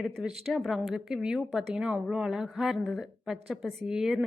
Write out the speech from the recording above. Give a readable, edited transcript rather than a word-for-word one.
எடுத்து வச்சுட்டு அப்புறம் அங்கே இருக்க வியூ பார்த்தீங்கன்னா அவ்வளோ அழகாக இருந்தது. பச்சை பசேர்னு.